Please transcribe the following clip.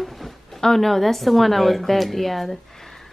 Oh no, that's the one I was bed. Yeah.